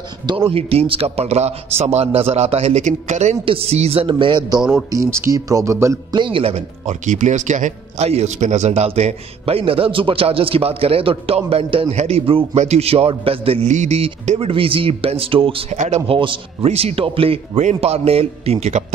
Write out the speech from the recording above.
दोनों ही टीम्स का पलड़ा समान नजर आता है, लेकिन करंट सीजन में दोनों टीम्स की प्रोबेबल प्लेइंग 11 और की प्लेयर्स क्या है, आइए उस पर नजर डालते हैं। भाई नदर्न सुपरचार्जर्स की बात करें तो Tom Banton, Harry Brook, Matthew Short, Bas de Leede, David Wiese, Ben Stokes, Adam Hose, Reece Topley, Wayne Parnell team के कप्तान।